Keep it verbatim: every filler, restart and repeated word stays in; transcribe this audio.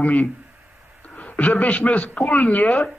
Żebyśmy wspólnie.